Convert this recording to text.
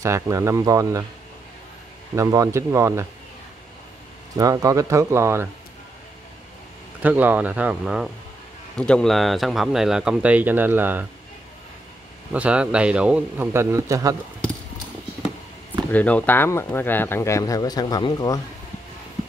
Sạc nè, 5V nè, 5V 9V nè. Đó, có kích thước lo nè, kích thước lo nè, thấy không? Đó. Nói chung là sản phẩm này là công ty cho nên là nó sẽ đầy đủ thông tin cho hết. Reno 8 nó ra tặng kèm theo cái sản phẩm của.